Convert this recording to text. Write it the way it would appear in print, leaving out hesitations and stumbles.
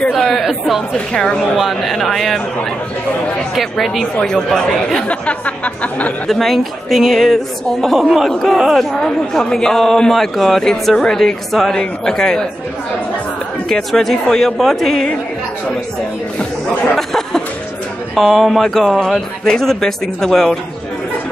So a salted caramel one, and I am, get ready for your body. The main thing is, oh my god, caramel coming out. Oh my god, it's already exciting. Okay, get ready for your body. Oh my god, these are the best things in the world.